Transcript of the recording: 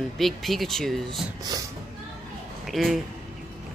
Big Pikachus.